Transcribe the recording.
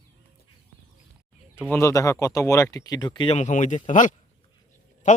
তো বন্ধুরা দেখো কত বড় একটি কি ঢুকিয়ে যায় মুখের মধ্যে। ফেল।